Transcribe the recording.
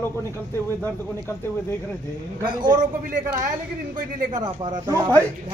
को निकलते हुए, दर्द को निकलते हुए देख रहे थे। इनका औरों को भी लेकर आया लेकिन इनको ही नहीं लेकर आ पा रहा था। क्यों भाई?